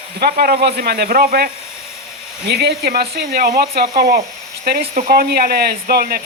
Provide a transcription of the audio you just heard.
Dwa parowozy manewrowe, niewielkie maszyny o mocy około 400 koni, ale zdolne.